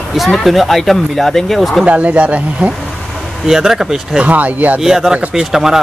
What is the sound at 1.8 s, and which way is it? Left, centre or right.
Speech, right.